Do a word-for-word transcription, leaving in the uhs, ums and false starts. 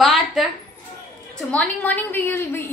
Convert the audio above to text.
Bath. So morning morning we will be.